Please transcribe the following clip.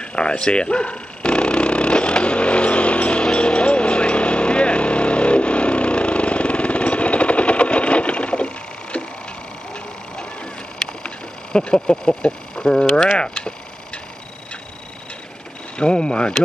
All right, see ya. Holy shit. Oh, crap. Oh my God.